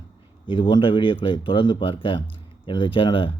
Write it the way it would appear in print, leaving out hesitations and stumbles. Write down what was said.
இது போன்ற வீடியோக்களை தொடர்ந்து பார்க்க எனது சேனலை.